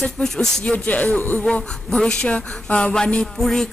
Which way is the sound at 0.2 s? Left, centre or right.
Centre.